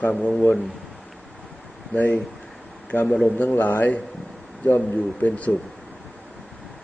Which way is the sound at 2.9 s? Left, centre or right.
Left.